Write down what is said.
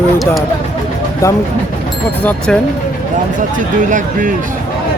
দুই দাঁত। দাম কত যাচ্ছেন? দাম চাচ্ছি 2,20,000।